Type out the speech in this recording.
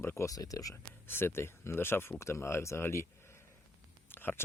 Абрикоса, і ти вже ситий не лише фруктами, а й взагалі.